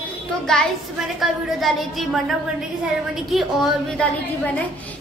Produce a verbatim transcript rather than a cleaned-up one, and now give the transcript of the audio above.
तो गाइस मैंने कल वीडियो डाली थी मंडप करने की सेरेमनी की और भी डाली थी मैंने।